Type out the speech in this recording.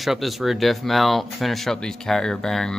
Finish up this rear diff mount, finish up these carrier bearing